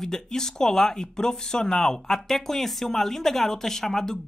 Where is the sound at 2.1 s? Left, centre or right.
Centre.